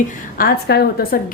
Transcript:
आज काय होतं, सगळे.